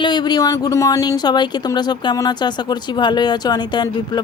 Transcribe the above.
Hello everyone, good morning সবাইকে। তোমরা সব কেমন আছো? আশা করছি ভালোই আছো। অনিতা অ্যান্ড বিপ্লব।